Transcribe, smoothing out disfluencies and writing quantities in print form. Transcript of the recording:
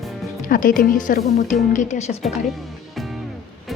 आता इथे मी हे सर्व मोती ओवून घेते अशाच प्रकारे.